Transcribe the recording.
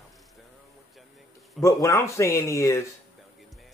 But what I'm saying is,